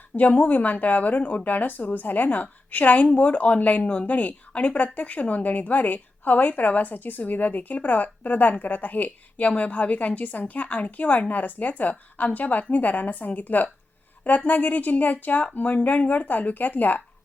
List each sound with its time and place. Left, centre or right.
0.2 s a woman's voice: left